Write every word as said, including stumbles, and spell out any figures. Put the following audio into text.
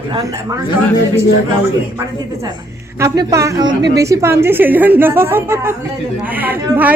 মানুষ মানে দিতে চায় না। আপনি আপনি বেশি পান যে সেই জন্য। ভাই।